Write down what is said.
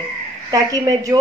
ताकि मैं जो